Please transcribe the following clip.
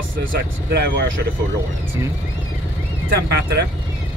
Sagt, det där är vad jag körde förra året. Tempmätare.